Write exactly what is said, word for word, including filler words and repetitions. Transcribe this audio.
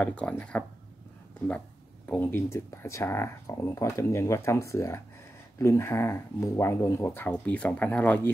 ไปก่อนนะครับ สำหรับผงดินจุดป่าช้าของหลวงพ่อจำเนียรวัดถ้ำเสือ รุ่นห้ามือวางโดนหัวเข่าปี สองพันห้าร้อยยี่